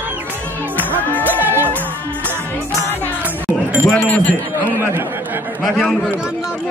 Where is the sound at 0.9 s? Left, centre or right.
Left.